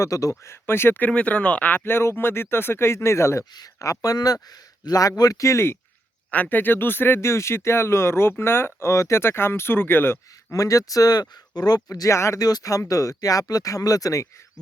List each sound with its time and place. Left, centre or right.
0.0 s speech: left
0.5 s speech: left
1.1 s speech: left
1.8 s speech: left
3.6 s speech: left
6.3 s speech: left
10.5 s speech: left
11.6 s speech: left
12.4 s speech: left